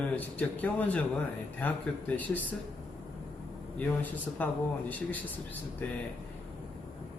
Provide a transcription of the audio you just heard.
직접 껴본 적은 대학교 때 실습, 이론 실습하고 이제 실기 실습했을 때.